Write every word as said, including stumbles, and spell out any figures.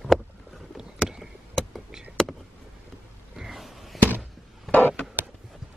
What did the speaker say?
거기랑 이렇게.